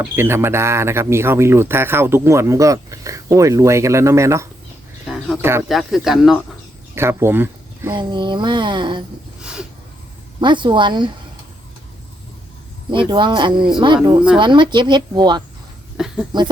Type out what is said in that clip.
เป็นธรรมดานะครับ มีเข้ามีหลุดถ้าเข้าทุกงวดมันก็ โอ้ยรวยกันแล้วเนาะแม่เนาะ ค่ะเฮาก็ ครับ บ่จักคือกันเนาะ ครับผม เมื่อนี้มาสวนแม่ดวงอันมาดูสวนมาเก็บเห็ดบวก